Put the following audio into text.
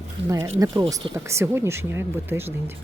Не просто так сьогоднішній, а якби тиждень.